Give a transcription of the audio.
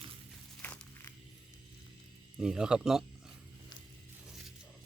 นี่เนาะครับเนาะ